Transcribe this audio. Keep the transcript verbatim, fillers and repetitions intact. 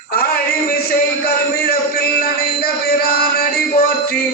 ஆழிமிசை கல்மிதப்பில் அணைந்த பிரானடி போற்றி.